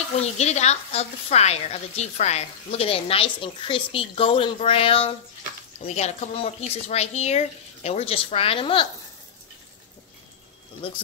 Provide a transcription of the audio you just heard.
When you get it out of the fryer, of the deep fryer, look at that nice and crispy golden brown. And we got a couple more pieces right here, and we're just frying them up. It looks